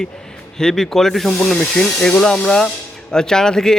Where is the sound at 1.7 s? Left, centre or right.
Centre.